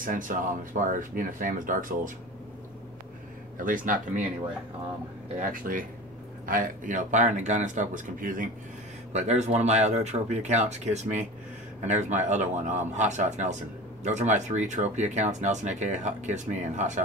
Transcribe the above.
Sense as far as being the same as Dark Souls. At least not to me anyway. It actually, you know, firing the gun and stuff was confusing. But there's one of my other Tropy accounts, Kiss Me, and there's my other one, Hot Shots Nelson. Those are my three Tropy accounts, Nelson aka Kiss Me and Hot Shots.